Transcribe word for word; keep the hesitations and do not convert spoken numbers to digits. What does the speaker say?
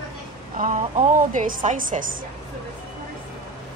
Uh, oh, there is sizes.